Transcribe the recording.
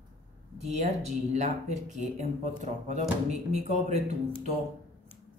di argilla perché è un po' troppo, dopo mi copre tutto.